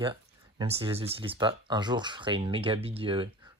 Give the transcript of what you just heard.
Même si je les utilise pas, un jour je ferai une méga big.